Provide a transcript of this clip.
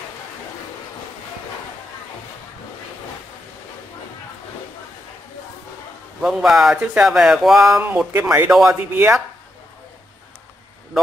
Vâng, và chiếc xe về qua một cái máy đo GPS.